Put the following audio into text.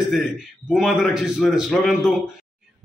భూమాత రక్షిస్తుందనే స్లోగన్తో.